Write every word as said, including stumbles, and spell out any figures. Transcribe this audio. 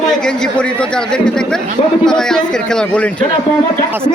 এই গেঞ্জি পরিহিত যারা দেখতে দেখবেন, তারাই আজকের খেলার ভলেন্টিয়ার। আজকে।